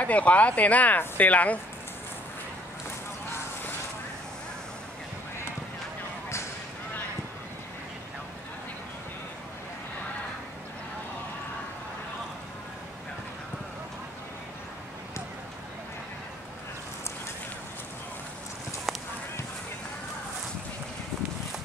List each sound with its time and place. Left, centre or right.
0.0 s speech: centre
18.9 s honk: centre